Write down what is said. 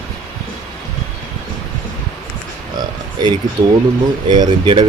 എനിക്ക് തോന്നുന്നു എയർ ഇന്ത്യയുടെ.